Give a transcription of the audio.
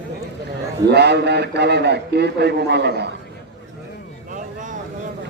লালদার কালাদা কে পাইব মালাদা।